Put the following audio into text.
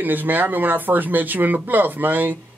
Man. I mean, when I first met you in the Bluff, man.